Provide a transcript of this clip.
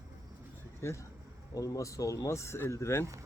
Olmazsa olmaz eldiven.